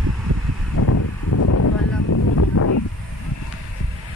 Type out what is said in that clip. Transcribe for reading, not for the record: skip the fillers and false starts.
Walang.